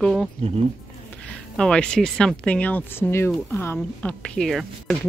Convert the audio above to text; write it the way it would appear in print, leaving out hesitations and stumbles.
School. Mm-hmm. Oh, I see something else new up here.